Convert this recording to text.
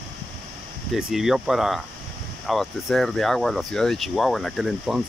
que sirvió para abastecer de agua a la ciudad de Chihuahua en aquel entonces.